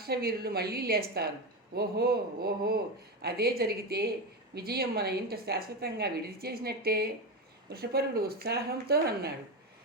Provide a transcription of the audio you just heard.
వీరులు మళ్ళీ లేస్తారు. ఓహో ఓహో, అదే జరిగితే విజయం మన ఇంట శాశ్వతంగా విడిది చేసినట్టే, వృషపర్వుడు ఉత్సాహంతో అన్నాడు.